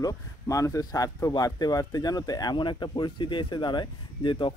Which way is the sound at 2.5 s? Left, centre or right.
Left.